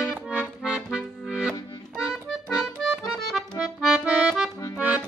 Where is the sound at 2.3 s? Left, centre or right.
Centre.